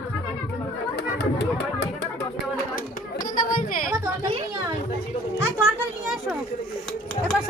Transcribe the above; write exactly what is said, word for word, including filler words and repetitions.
বলছে তরকারি নিয়ে এসো।